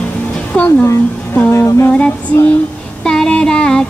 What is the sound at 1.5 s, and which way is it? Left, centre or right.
Music, left.